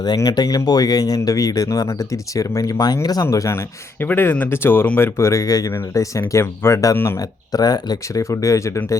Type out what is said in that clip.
എങ്ങോട്ടെങ്കിലും പോയി കഴിഞ്ഞാൽ എന്റെ വീട് എന്ന് പറഞ്ഞിട്ട് തിരിച്ച് വരുമ്പോൾ എനിക്ക് ഭയങ്കര സന്തോഷമാണ്. ഇവിടെ ഇരുന്നിട്ട് ചോറും പരിപ്പ് കറിയൊക്കെ കഴിക്കുന്നതിന്റെ ടേസ്റ്റ് എനിക്ക് എവിടെ നിന്നും എത്ര ലക്ഷറി ഫുഡ് കഴിച്ചിട്ടും.